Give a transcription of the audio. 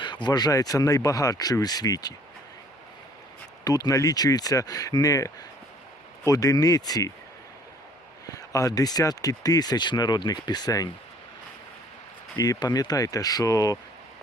Вважається найбагатшою у світі. Тут налічується не одиниці, а десятки тисяч народних пісень. І пам'ятайте, що